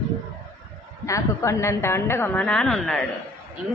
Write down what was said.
నాకు కొండంత అండగా మా నాన్న ఉన్నాడు.